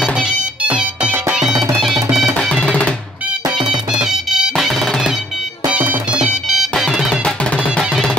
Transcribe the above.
(no speech)